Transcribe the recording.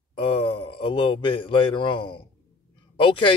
A little bit later on. Okay.